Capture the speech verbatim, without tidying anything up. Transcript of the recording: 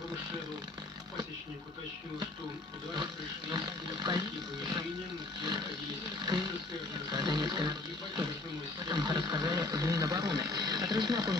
Шэдоу. Пасечник уточнил, что удары пришли в помещения, где находились Донецкой Народной Республики. Об этом рассказали в Минобороны. Отражена.